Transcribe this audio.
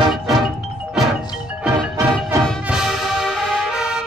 (no speech)